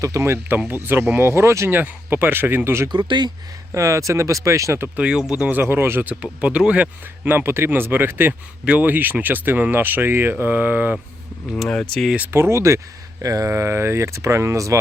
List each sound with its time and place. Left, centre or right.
0.0 s speech: right
2.9 s speech: right
3.7 s speech: right
4.9 s speech: centre
5.5 s speech: right
6.4 s speech: centre
7.3 s speech: right
11.7 s speech: centre
12.3 s speech: right
13.5 s speech: right